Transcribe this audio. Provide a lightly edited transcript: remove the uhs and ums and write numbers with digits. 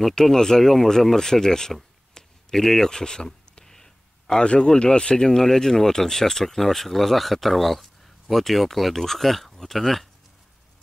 Но то назовем уже Мерседесом или Лексусом. А Жигуль 2101, вот он сейчас только на ваших глазах оторвал. Вот его плодушка, вот она.